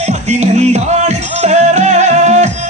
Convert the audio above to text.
അതിനെന്താണിത്തര?